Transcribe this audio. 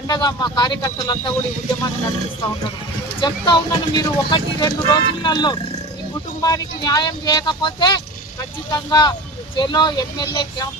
అండగా మా కార్యకర్తలంతా కూడా ఈ ఉద్యమాన్ని నడిపిస్తూ ఉన్నారు. చెప్తా ఉన్నాను, మీరు 1-2 రోజులలో ఈ కుటుంబానికి న్యాయం చేయకపోతే ఖచ్చితంగా చెలో ఎమ్మెల్యే క్యాంప్.